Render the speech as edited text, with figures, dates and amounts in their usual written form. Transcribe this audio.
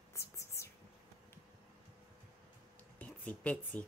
Itsy bitsy.